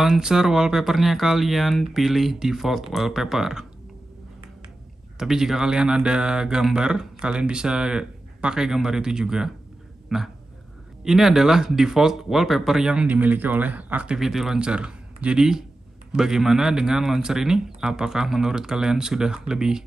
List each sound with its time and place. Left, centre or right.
0.0 s speech: centre
5.2 s speech: centre